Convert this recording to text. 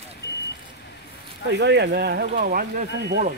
不過而家啲人啊，香港玩啲風火輪。